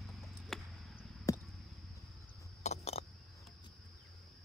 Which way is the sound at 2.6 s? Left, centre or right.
Centre.